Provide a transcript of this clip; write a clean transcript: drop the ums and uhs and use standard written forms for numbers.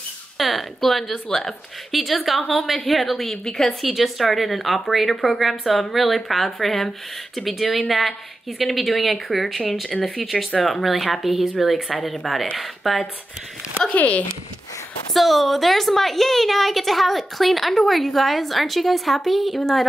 Glenn just left. He just got home and he had to leave because he just started an operator program, so I'm really proud for him to be doing that. He's gonna be doing a career change in the future, so I'm really happy. He's really excited about it. But, okay. So there's my, yay, now I get to have clean underwear, you guys. Aren't you guys happy? Even though I don't